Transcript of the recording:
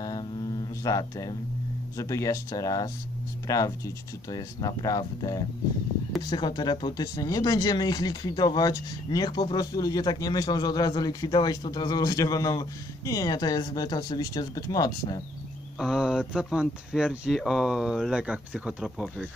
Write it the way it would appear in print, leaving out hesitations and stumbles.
Za tym, żeby jeszcze raz sprawdzić, czy to jest naprawdę psychoterapeutyczne. Nie będziemy ich likwidować. Niech po prostu ludzie tak nie myślą, że od razu likwidować, to od razu ludzie będą... Nie, nie, nie, to jest zbyt, oczywiście zbyt mocne. A co pan twierdzi o lekach psychotropowych?